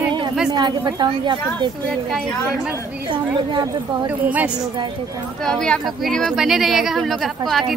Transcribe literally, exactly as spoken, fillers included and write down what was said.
है। अभी मैं आगे बताऊंगी, आप लोग देखते रहिएगा। तो हम लोग यहाँ पे बहुत ढेर सारे लोग आए थे। तो अभी आप लोग वीडियो में बने रहिएगा, हम लोग आपको आगे।